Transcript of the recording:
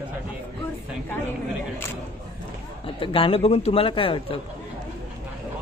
Thank you, very grateful. आता गाणं बघून तुम्हाला काय वाटतं?